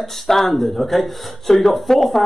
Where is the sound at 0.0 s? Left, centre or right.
Centre.